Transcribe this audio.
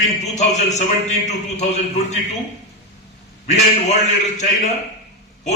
In 2017 to 2022, behind world leader China.